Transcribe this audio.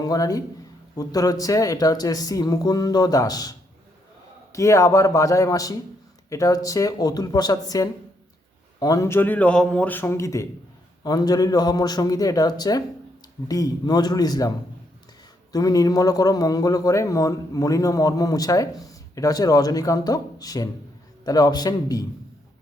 বঙ্গনারী? উত্তর হচ্ছে এটা হচ্ছে সি, মুকুন্দ দাস। কে আবার বাজায় বাঁশি? এটা হচ্ছে অতুল প্রসাদ সেন। অঞ্জলি লহ মোর সঙ্গীতে, অঞ্জলি লহ মোর সঙ্গীতে, এটা হচ্ছে ডি, নজরুল ইসলাম। তুমি নির্মল করো মঙ্গল করে মলিন মর্ম মুছায়, এটা হচ্ছে রজনীকান্ত সেন। তাহলে অপশন বি।